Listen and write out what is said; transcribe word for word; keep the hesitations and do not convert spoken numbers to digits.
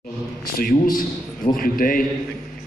Союз двох людей.